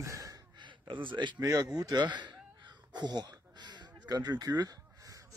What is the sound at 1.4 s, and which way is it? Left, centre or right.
Speech, right.